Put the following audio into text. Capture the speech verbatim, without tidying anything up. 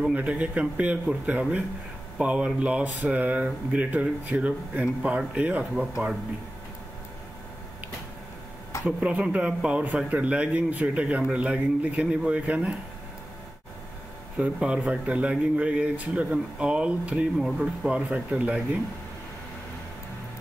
এবং এটাকে কম্পেয়ার করতে হবে power loss greater ছিল ইন পার্ট এ অথবা পার্ট বি। তো প্রথমটা power factor lagging, so এটাকে আমরা ল্যাগিং লিখে নিব এখানে। তো power factor lagging হয়ে গিয়েছিল। এখন all three motors power factor lagging.